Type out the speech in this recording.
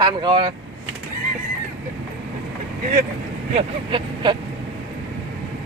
ทันเขานะ